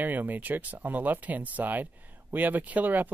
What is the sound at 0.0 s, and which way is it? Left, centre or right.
Speech, right.